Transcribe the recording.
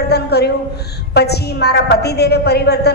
કર્યું, પછી મારા પતિદેવે પરિવર્તન.